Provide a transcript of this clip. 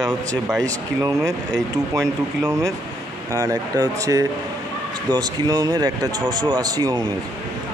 হচ্ছে 22 কিলো ওহমের, এই 2.2 কিলো ওহমের, আর একটা হচ্ছে 10 কিলো ওহমের, একটা 680 ওহমের।